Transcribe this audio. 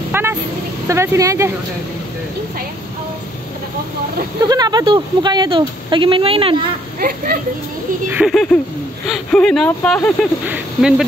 Panas. Sebelah sini aja. Ih, sayang, awas kena kompor. Tuh kenapa tuh mukanya tuh? Lagi main-mainan. Main apa? Main.